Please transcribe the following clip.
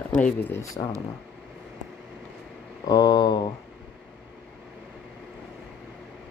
Maybe this, I don't know. Oh.